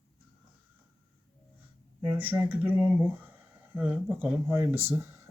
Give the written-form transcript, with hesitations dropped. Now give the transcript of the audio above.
Yani şu anki durumum bu. Bakalım hayırlısı.